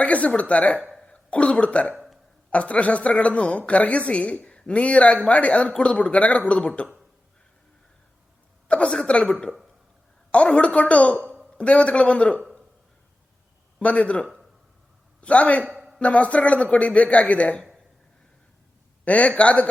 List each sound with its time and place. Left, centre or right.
0.0 s a man's voice: left
8.6 s a man's voice: left
13.7 s a man's voice: left
19.0 s a man's voice: left